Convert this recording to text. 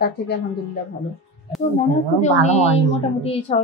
তার থেকে আলহামদুলিল্লাহ ভালো। তো মনে হচ্ছে যে উনি মোটামুটি।